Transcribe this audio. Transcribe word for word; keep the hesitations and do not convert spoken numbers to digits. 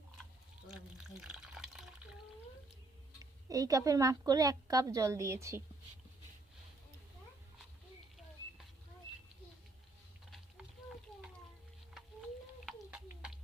এই কাপের মাপ করে এক কাপ জল দিয়েছি।